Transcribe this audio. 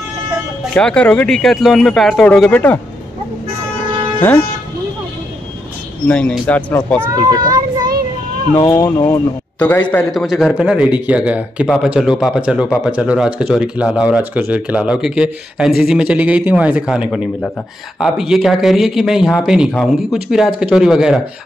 क्या करोगे डीकैथलॉन में, पैर तोड़ोगे बेटा? हैं? नहीं नहीं, that's not possible बेटा, no no no. तो गाइस पहले तो मुझे घर पे ना रेडी किया गया कि पापा चलो पापा चलो पापा चलो, राज कचौरी खिला लाओ, राज कचौरी खिला लाओ, क्योंकि एनसीसी में चली गई थी, वहाँ से खाने को नहीं मिला था। अब ये क्या कह रही है कि मैं यहाँ पे नहीं खाऊंगी कुछ भी राज कचौरी वगैरह।